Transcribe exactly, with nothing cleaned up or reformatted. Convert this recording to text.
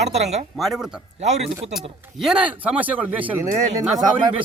ಮಾಡ್ತಾರಂಗ? ಮಾಡಿಬಿಡ್ತಾರೆ. ಯಾವ ರೀತಿ ಕೂತಂತರು? ಏನೇ ಸಮಸ್ಯೆಗಳು ಬೇಷ.